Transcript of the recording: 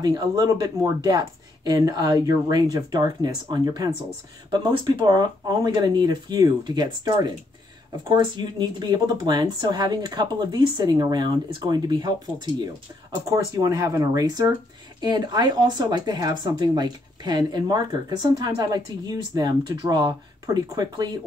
A little bit more depth in your range of darkness on your pencils. But most people are only going to need a few to get started. Of course, you need to be able to blend, so having a couple of these sitting around is going to be helpful to you. Of course, you want to have an eraser, and I also like to have something like pen and marker, because sometimes I like to use them to draw pretty quickly.